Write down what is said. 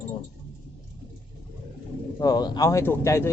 นู่น ก็เอาให้ถูกใจตัว